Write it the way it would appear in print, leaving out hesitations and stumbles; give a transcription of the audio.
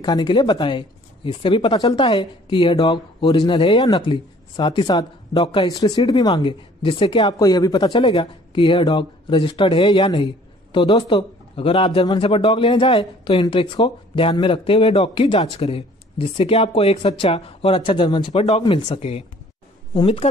दिखाने के लिए बताएं। इससे भी पता चलता है कि यह डॉग ओरिजिनल है या नकली। साथ ही साथ डॉग का हिस्ट्री शीट भी मांगे, जिससे कि आपको यह भी पता चलेगा कि यह डॉग रजिस्टर्ड है या नहीं। तो दोस्तों, अगर आप German shepherd dog लेने जाए तो इन ट्रिक्स को ध्यान में रखते हुए डॉग की जांच करें, जिससे कि आपको एक सच्चा और अच्छा German shepherd dog मिल सके। उम्मीद।